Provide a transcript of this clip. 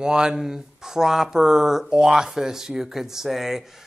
One proper office, you could say.